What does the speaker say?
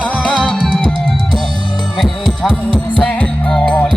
ไม่ช่างแสนอ่อน